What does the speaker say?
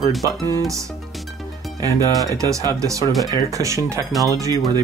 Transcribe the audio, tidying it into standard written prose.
Buttons, and it does have this sort of an air cushion technology where they